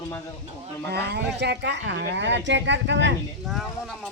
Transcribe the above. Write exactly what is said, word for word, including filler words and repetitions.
Cheque check. ನಾವು ನಮ್ಮ.